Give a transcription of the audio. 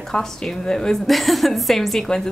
Costume that was the same sequence.